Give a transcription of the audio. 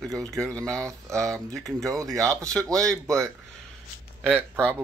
It goes good in the mouth. You can go the opposite way, but it probably